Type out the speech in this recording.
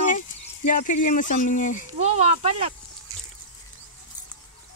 या फिर ये मौसमी है। वो वहाँ पर।